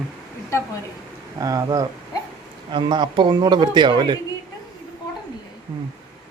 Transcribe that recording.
ഇട്ടാ പോരെ? ആ, അതാ. എന്നാ അപ്പം ഒന്നുകൂടെ വൃത്തിയാവും അല്ലേ? കഴുകിയിട്ട് ഇത് കോട്ടൺ ഇല്ലേ? ഉം.